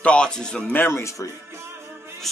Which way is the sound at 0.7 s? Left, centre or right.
Left.